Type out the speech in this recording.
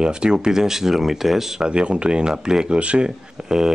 Αυτοί οι οποίοι δεν είναι συνδρομητές, δηλαδή έχουν την απλή έκδοση,